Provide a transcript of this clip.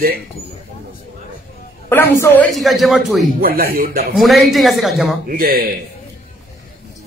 O la muso, e t'i ka jama to yen. Wallahi o da. Munna i den ka se ka jama? Ngɛ.